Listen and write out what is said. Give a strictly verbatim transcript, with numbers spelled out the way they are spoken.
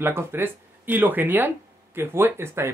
Black Ops tres y lo genial que fue esta época.